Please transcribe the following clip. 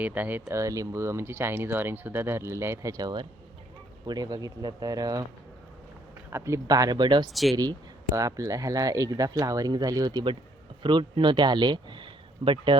येत आहेत. लिंबू म्हणजे चायनीज ऑरेंजसुद्धा धरलेले आहेत ह्याच्यावर. पुढे बघितलं तर आपली बार्बडॉस चेरी, आपल्या ह्याला एकदा फ्लावरिंग झाली होती, बट फ्रूट नव्हते आले, बट.